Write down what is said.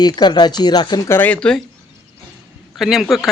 करडाची राखण करा येतोय का नेमकं काय?